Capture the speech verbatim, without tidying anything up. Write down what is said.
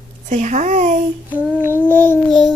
Say hi.